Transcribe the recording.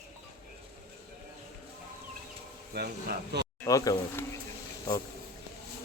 Okay okay okay.